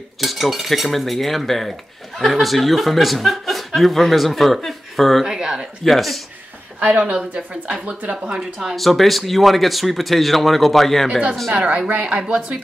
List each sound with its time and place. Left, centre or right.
0.2 s cutlery: centre
5.2 s speech: centre
5.9 s cutlery: centre
6.8 s speech: right
8.4 s speech: centre
8.7 s cutlery: centre
11.5 s speech: right